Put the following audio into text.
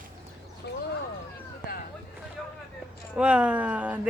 오, 이쁘다. 와.